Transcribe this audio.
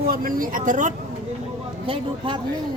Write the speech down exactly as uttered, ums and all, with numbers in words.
มันมีอรรถรส ใช้ดูภาพนิ่ง